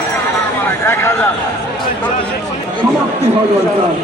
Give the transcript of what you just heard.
1000। সমাপ্তি হওয়া দরকার।